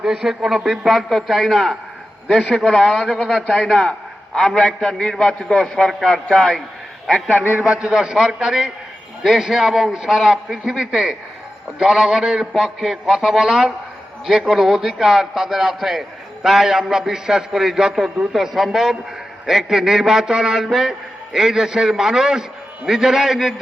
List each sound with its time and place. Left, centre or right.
0.0 s a man's voice: centre
2.2 s a man's voice: centre
2.6 s a man's voice: centre
7.6 s a man's voice: centre